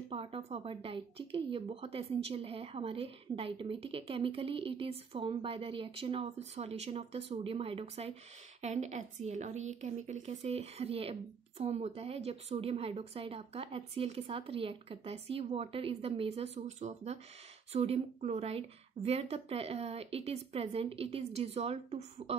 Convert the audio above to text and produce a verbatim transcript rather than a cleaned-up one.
Part of our diet, ठीक है, ये बहुत एसेंशियल है हमारे डाइट में, ठीक है। Chemically it is formed by the reaction of solution of the sodium hydroxide and H C L. और ये केमिकली कैसे फॉर्म होता है, जब सोडियम हाइड्रोक्साइड आपका H C L के साथ रिएक्ट करता है। Sea water is the major source of the sodium chloride. Where the it is present it is dissolve to.